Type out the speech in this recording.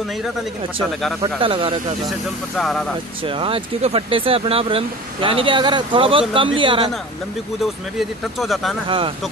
नहीं रहा था, लेकिन फट्टा लगा रखा था, जिससे जंप अच्छा आ रहा था। अच्छा हाँ, क्योंकि फट्टे से अपना आप रैंप यानी कि अगर थोड़ा बहुत कम भी आ रहा है ना, लंबी कूद है उसमें भी यदि टच हो जाता है ना, तो।